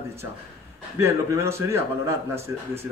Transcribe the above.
Dicha. Bien, lo primero sería valorar la.